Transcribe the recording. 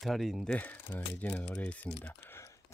느타리인데 여기는 오래 있습니다.